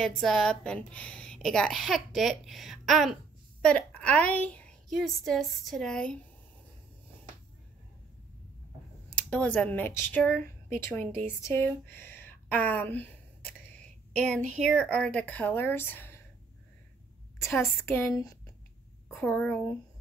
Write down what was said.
Kids up and it got hectic. But I used this today. It was a mixture between these two. And here are the colors. Tuscan, Coral.